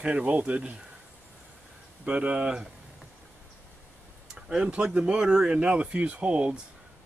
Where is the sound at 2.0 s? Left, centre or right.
Centre.